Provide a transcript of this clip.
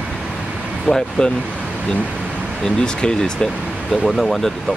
What happened in this case is that the owner wanted the dog.